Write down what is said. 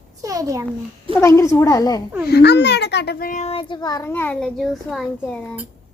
ശരി അമ്മ. ഇവിടെ ഭയങ്കര ചൂടല്ലേ? അമ്മയോട് കട്ടപ്പന വെച്ച് പറഞ്ഞല്ലേ ജ്യൂസ് വാങ്ങിച്ചു തരാൻ.